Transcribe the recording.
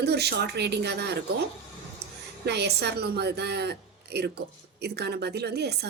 வந்து ஒரு ஷார்ட் ரீடிங்காக தான் இருக்கும். நான் எஸ்ஆர் நோ மாதிரி தான் இருக்கும். இதுக்கான பதில் வந்து எஸ்ஆர்.